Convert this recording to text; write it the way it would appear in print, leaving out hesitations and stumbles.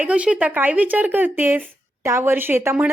ग श्वेता, काय विचार करतेस? त्यावर श्वेता म्हणत.